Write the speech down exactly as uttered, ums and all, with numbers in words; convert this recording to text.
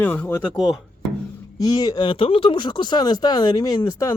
Отако. І е, то, ну, тому що коса не стане, ремінь не стане.